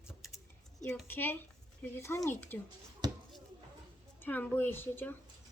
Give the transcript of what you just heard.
이렇게 여기 선이 있죠? 잘 안 보이시죠?